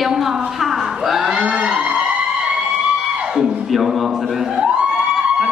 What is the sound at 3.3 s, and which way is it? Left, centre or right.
Music, centre.